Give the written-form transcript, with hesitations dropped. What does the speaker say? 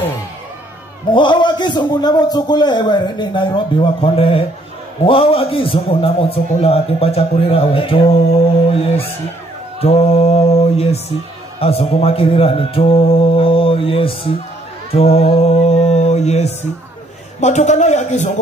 Muha wa kizungu na mutsukule were ni Nairobi wa konde. Muha wa kizungu na mutsukula akikwacha kurira we to yesi, to yesi. Azungu makirira ni to yesi, to yesi. Matukano ya kizungu.